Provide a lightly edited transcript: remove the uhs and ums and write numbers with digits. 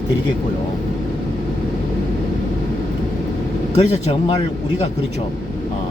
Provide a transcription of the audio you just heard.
드리겠고요. 그래서 정말 우리가 그렇죠.